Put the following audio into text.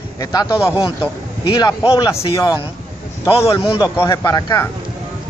Está todo junto y la población, todo el mundo coge para acá.